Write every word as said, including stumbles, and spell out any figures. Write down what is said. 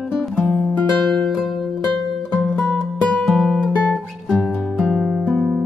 (no speech)